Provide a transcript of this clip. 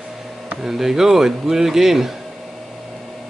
And there you go, it booted again.